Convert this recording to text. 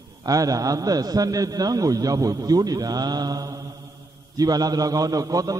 အဲ့ဒါ အသက် 12 တန်းကို ရောက်ဖို့ ကြိုးနေတာ။ ကြည့်ပါလား သူတော်ကောင်းတို့၊ ကောသ